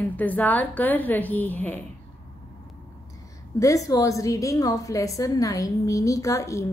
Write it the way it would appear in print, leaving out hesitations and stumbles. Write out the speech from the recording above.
इंतज़ार कर रही है। This was reading of lesson 9, Mini का ईमेल।